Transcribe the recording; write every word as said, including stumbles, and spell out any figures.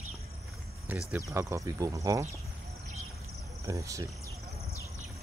This is the back of Ibom Hall. Let me see.